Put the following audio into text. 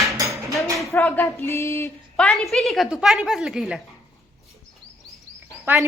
नवीन frock घातली. पाणी पिली का तू? पाणी पाजलं का हिला? पाणी.